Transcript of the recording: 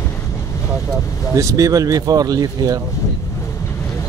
These people before live here.